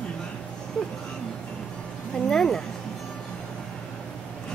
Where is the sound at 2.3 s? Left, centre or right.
Centre.